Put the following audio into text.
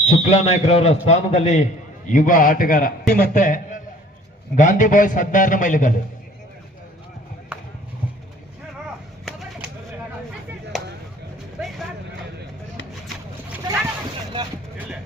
ಶುಕ್ಲಾ ನಾಯ್ಕರವರ ಸ್ಥಾನದಲ್ಲಿ ಯುವ ಆಟಗಾರ. ಮತ್ತೆ ಗಾಂಧಿ ಬಾಯ್ಸ್ 16ರ ಮೈಲುಗಲ್ಲು.